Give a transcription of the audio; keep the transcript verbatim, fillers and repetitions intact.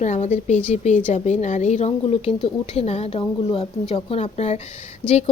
আমাদের পেজে পেয়ে যাবেন। আর এই রঙগুলো কিন্তু উঠে না, রঙগুলো আপনি যখন আপনার যে।